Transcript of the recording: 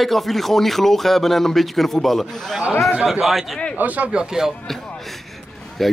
Kijken of jullie gewoon niet gelogen hebben en een beetje kunnen voetballen. Oh, snap je, kerel. Ja, ik